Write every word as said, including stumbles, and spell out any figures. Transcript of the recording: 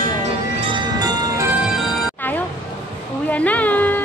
Tayo, uwi na!